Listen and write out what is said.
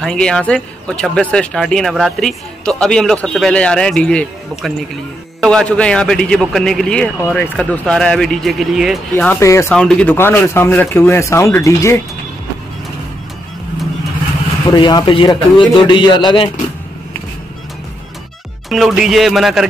आएंगे यहाँ से और 26 से स्टार्ट ही है नवरात्रि। तो अभी हम लोग सबसे पहले जा रहे हैं डीजे बुक करने के लिए। लोग आ चुके हैं यहाँ पे डीजे बुक करने के लिए और इसका दोस्त आ रहा है अभी डीजे के लिए। यहाँ पे साउंड की दुकान और सामने रखे हुए हैं साउंड डीजे, और यहाँ पे जी रखे हुए दो डीजे अलग हैं। हम लोग डीजे मना कर।